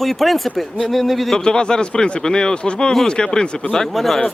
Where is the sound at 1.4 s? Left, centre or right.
Left.